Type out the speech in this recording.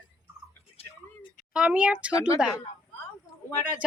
আমি আর ছোটুদা।